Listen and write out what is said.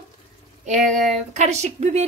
Karışık biber.